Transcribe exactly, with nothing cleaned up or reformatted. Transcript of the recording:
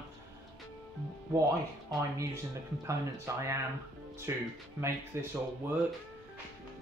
Why I'm using the components I am to make this all work.